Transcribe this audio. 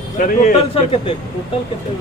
Total sir କେତେ? Total କେତେ?